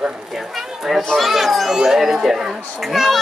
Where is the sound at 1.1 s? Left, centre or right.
Centre.